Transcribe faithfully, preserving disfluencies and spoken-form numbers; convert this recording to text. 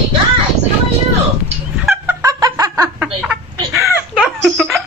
Guys, how are you?